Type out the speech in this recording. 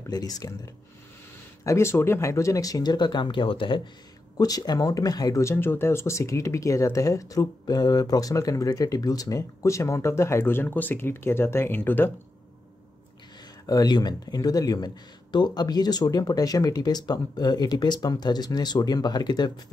Capillaries के अंदर। अब ये sodium hydrogen exchanger का काम क्या होता है, कुछ अमाउंट में हाइड्रोजन जो होता है उसको सिक्रीट भी किया जाता है through proximal convoluted tubules में, कुछ amount of the hydrogen को सिक्रीट किया जाता है into the lumen. तो अब ये जो sodium potassium ATPase pump था जिसमें सोडियम बाहर की तरफ